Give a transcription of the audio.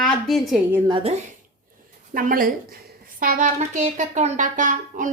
ആദ്യം ചെയ്യുന്നത്, നമ്മൾ സാധാരണ കേക്കൊക്കെ.